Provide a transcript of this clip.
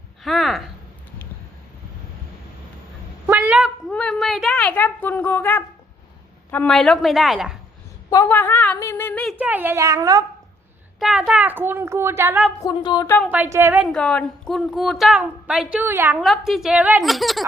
5 มันลบไม่ได้ครับคุณครูครับ ทำไมลบไม่ได้ล่ะ เพราะว่า 5 ไม่ใช่ยางลบ ถ้าคุณครูจะลบ คุณครูต้องไปเซเว่นก่อน คุณครูต้องไปซื้อยางลบที่เซเว่น